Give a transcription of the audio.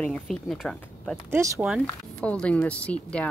Putting your feet in the trunk. But this one, folding the seat down.